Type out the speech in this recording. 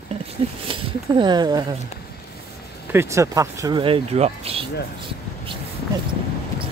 Pitter patter raindrops. Yes.